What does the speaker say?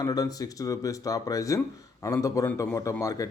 160 rupees top price in Anantapuram tomato market.